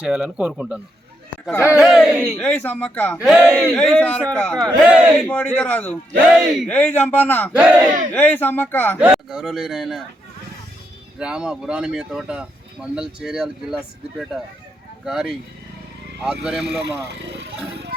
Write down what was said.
చేయాలని కోరుకుంటాను. జై సమ్మక్క, జై సారక్క, జై పగిడిద్దరాజు, జై జంపన్న, జై సమ్మక్క. గౌరవనీయులైన గ్రామ బురానిమియ తోట, మండల్ చేర్యాల, జిల్లా సిద్దిపేట గారి ఆధ్వర్యంలో మా